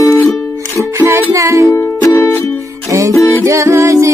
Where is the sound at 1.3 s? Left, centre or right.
Right.